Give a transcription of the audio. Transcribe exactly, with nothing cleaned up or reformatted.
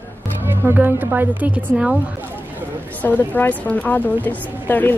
We're going to buy the tickets now. So the price for an adult is thirty.